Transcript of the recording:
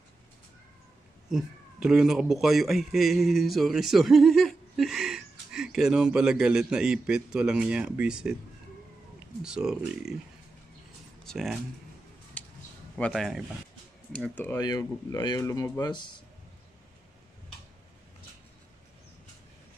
Talagang nakabuka yung... Ay, hey, sorry, sorry. Kaya naman pala galit na ipit. Walang iya, bisit. Sorry. So, yan. Kuha tayo ng iba. Ito, ayaw lumabas.